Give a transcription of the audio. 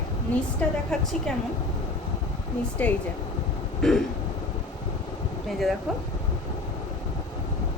নিচটা দেখাচ্ছি কেমন, নিচটা এই যে দেখো।